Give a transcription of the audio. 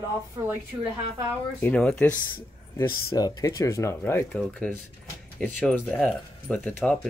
Off for like 2.5 hours. You know what? This picture is not right though, because it shows that, but the top